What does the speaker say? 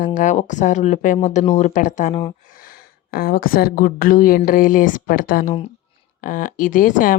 ఒకసారి ఉల్లిపాయ ముద్ద నూరి పెడతాను, ఒకసారి గుడ్లు ఎండ్రాయిలు వేసి పెడతాను. ఇదే.